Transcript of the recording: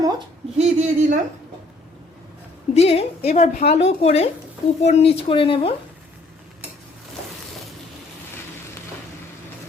ঘি দিয়ে দিলাম। দিয়ে এবার ভালো করে উপর নিচ করে নেব।